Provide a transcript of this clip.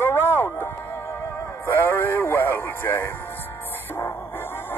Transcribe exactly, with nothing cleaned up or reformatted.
Around. Very well, James.